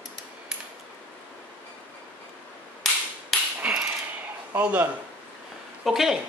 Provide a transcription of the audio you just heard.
All done. Okay.